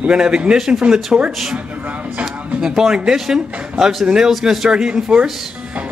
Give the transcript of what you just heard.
We're going to have ignition from the torch. Upon ignition, obviously the nail's going to start heating for us.